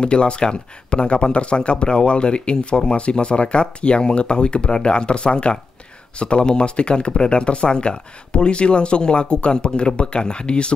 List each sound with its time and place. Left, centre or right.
0.0 s speech: left